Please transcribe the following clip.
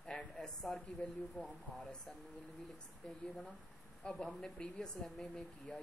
And SR की value को हम RSN भी लिख सकते हैं, ये बना। अब हमने प्रीवियस लेमे में किया।